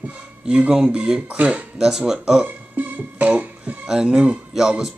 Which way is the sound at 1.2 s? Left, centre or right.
Right.